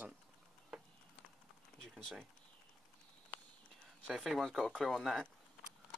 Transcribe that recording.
As you can see. So if anyone's got a clue on that,